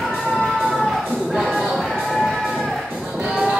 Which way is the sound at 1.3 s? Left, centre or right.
Centre.